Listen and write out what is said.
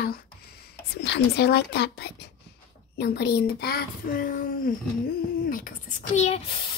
Sometimes they're like that, but nobody in the bathroom. My coast is clear.